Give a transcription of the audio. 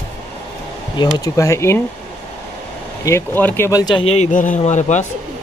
ये हो चुका है इन। एक और केबल चाहिए, इधर है हमारे पास।